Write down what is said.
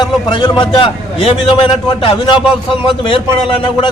ప్రజల మధ్య ఏ విధమైనటువంటి అవినాభావ సంబంధం ఏర్పడాలన్నా కూడా.